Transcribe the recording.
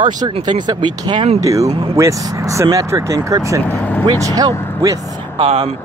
Are certain things that we can do with symmetric encryption which help with